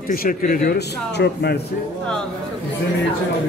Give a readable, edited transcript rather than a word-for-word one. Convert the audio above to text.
Teşekkür ediyoruz. Çok mersi. Sağ olun. İzlemeye için.